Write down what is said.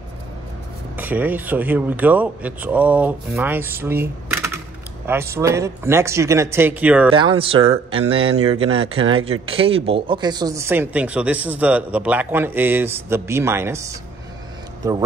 Okay, so here we go. It's all nicely isolated. Next, you're gonna take your balancer and then you're gonna connect your cable. Okay, so it's the same thing. So this is the black one is the B minus. The